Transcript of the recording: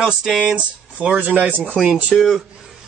No stains. Floors are nice and clean too.